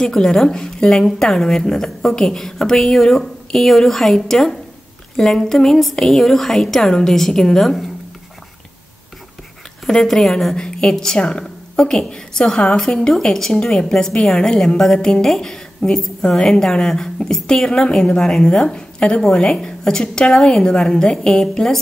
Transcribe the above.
Particular length ആണ് വരുന്നത്. Okay, അപ്പോൾ ഈ ഒരു height, length means ഈ ഒരു ഹൈറ്റ് ആണ് ഉദ്ദേശിക്കുന്നത്. അതെത്രയാണ്? എച്ച് ആണ്. Okay, so half into h into a plus b ആണ് ലംബകത്തിന്റെ എന്താണ് വിസ്തീർണം എന്ന് പറയുന്നത്. അതുപോലെ ചുറ്റളവ് എന്ന് പറയുന്നത് എ പ്ലസ്.